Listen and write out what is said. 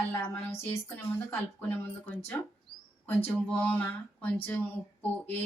అలా మనం చేసుకునే ముందు, కలుపుకునే ముందు కొంచెం కొంచెం ఓమ, కొంచెం ఉప్పు.